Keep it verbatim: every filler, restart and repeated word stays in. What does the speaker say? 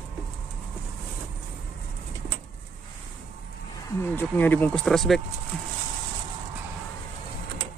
Joknya dibungkus trash bag.